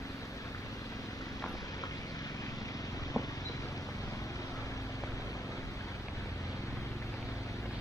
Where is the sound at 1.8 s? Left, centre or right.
Left.